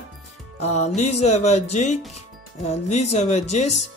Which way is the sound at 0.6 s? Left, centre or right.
Left.